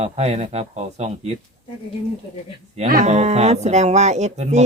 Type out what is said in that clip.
อภัยนะครับ เขาซ่องผิด เสียงเบาครับ แสดงว่า FC เพิ่นบ่